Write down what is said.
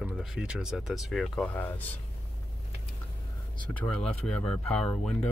Some of the features that this vehicle has. So to our left we have our power window.